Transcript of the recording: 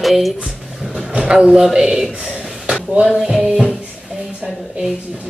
Eggs. I love eggs. Boiling eggs, any type of eggs you do.